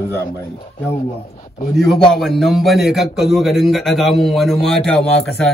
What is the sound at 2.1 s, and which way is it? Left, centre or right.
A man's voice, centre.